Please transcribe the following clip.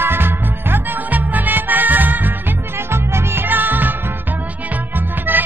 Pero tengo un problema y es una incomprendido. Yo no quiero casarme.